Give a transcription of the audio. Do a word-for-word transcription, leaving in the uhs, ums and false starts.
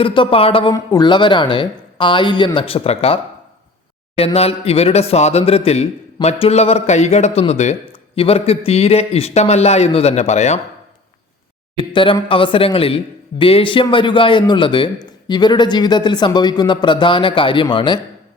നേതൃത്വ പാടവം ഉള്ളവരാണ് ആയില്യം നക്ഷത്രക്കാർ. എന്നാൽ ഇവരുടെ സ്വാതന്ത്ര്യത്തിൽ മറ്റുള്ളവർ കൈകടത്തുന്നത് ഇവർക്ക് തീരെ ഇഷ്ടമല്ല എന്ന് തന്നെ പറയാം. ഇത്തരം അവസരങ്ങളിൽ ദേഷ്യം വരിക എന്നുള്ളത് ഇവരുടെ ജീവിതത്തിൽ സംഭവിക്കുന്ന പ്രധാന കാര്യമാണ്.